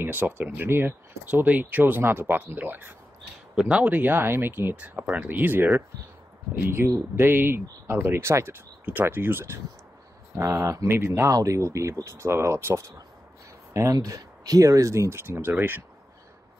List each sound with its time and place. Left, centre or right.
0.0 s speech: right
3.5 s speech: centre
3.8 s speech: right
10.3 s speech: right
11.3 s speech: right
13.9 s speech: right